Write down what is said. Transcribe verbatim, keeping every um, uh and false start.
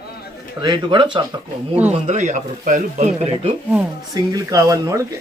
Rate కూడా చాలా తక్కువ, మూడు వందల యాభై రూపాయలు bulk rate. Single కావాలని వాళ్ళకి.